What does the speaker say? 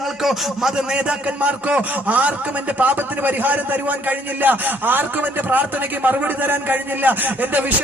മത നേതാക്കന്മാർക്കോ ആർക്കും എന്റെ പാപത്തിന് പരിഹാരം തരുവാൻ കഴിഞ്ഞില്ല. ആർക്കും എന്റെ പ്രാർത്ഥനയ്ക്ക് മറുപടി തരാൻ കഴിഞ്ഞില്ല. എന്റെ വിഷയം.